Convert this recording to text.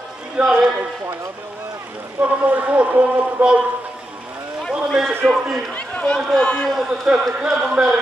Jaar in. Toch een mooie voorsprong opgebouwd. Van een meter of 10. Van een 460 Glenn van Bergen.